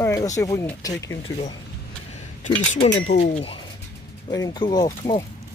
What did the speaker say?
All right, let's see if we can take him to the swimming pool. Let him cool off. Come on.